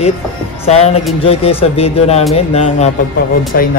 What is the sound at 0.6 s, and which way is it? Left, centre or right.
A woman's voice, centre.